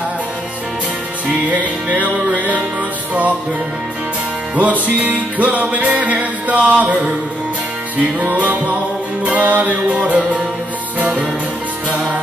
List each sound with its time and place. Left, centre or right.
1.5 s music: right
4.6 s music: right
8.3 s music: right